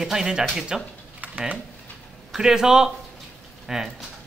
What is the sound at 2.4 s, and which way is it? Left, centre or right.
A man's voice, centre.